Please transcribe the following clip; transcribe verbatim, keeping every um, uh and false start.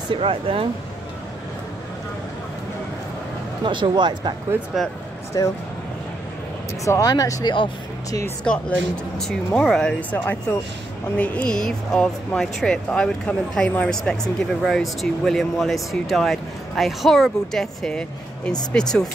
Sit right there. Not sure why it's backwards, but still. So I'm actually off to Scotland tomorrow, so I thought on the eve of my trip that I would come and pay my respects and give a rose to William Wallace, who died a horrible death here in Spitalfields.